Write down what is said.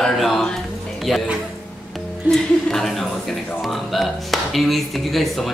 I don't know. Yeah. I don't know what's gonna go on, but anyways, thank you guys so much.